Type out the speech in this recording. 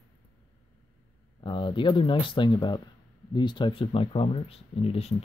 The other nice thing about these types of micrometers, in addition